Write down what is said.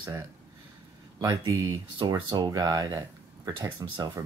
That like the Swordsoul guy that protects himself from